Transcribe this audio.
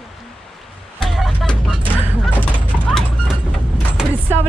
Представляю.